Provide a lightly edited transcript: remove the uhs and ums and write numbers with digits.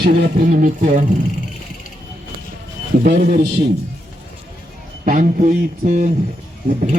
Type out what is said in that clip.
शिवरात्रीनिमित्त दरवर्षी पानपोईचं उद्घाटन.